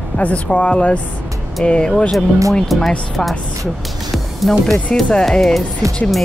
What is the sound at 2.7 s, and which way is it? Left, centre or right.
Speech, centre.